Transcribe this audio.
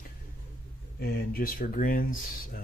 And just for grins,